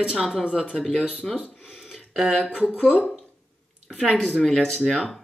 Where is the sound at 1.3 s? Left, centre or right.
Centre.